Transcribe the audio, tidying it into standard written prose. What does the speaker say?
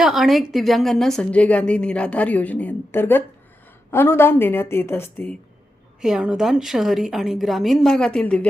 अनेक दिव्यांगांना संजय गांधी निराधार योजनेअंतर्गत अनुदान देण्यात येत असते. हे अनुदान शहरी आणि ग्रामीण भागातील दिव्यांग.